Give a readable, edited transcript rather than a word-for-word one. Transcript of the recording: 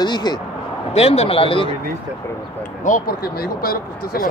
Le dije, véndemela, le dije. Viniste a preguntarme. No, porque me dijo Pedro que usted se la